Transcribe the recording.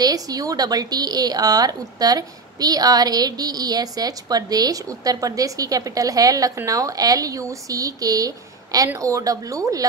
UTTAR Uttar, PRADESH Pradesh. Uttar Pradesh की capital है Lucknow, LUCKNOW।